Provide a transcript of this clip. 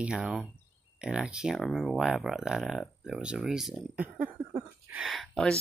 Anyhow, and I can't remember why I brought that up. There was a reason. I was